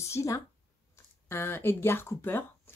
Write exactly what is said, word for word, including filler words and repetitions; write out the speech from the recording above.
Ici, là, un Edgar Cooper.